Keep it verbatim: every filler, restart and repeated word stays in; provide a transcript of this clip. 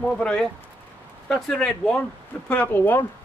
Over here. That's the red one, the purple one.